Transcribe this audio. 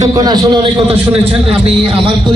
এতক্ষণ আসলে অনেক কথা শুনেছেন, আমি আমার।